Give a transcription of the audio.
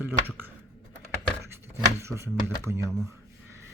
Льочок. Щось таке незрозуміле по ньому.